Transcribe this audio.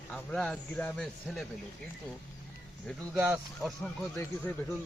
আমরা গ্রামের ছেলে পেলে কিন্তু ভেটুল গাছ অসংখ্য দেখেছি, ভেটুল।